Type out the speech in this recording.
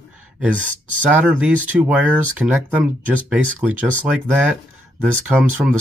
is solder these two wires, connect them just basically just like that. This comes from the